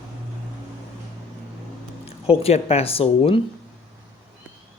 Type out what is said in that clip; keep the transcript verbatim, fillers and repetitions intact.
หกเจ็ดแปดศูนย์